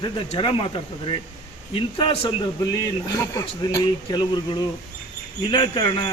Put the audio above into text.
ಜನ ಮಾತಾಡ್ತಿದ್ದಾರೆ. ಇಂಥ ಸಂದರ್ಭದಲ್ಲಿ ನಮ್ಮ ಪಕ್ಷದಲ್ಲಿ ಕೆಲವರುಗಳು ವಿನಾಕಾರಣ.